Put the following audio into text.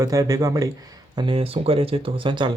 બધા ભેગા મળી અને શું કરે છે? તો સંચાલન.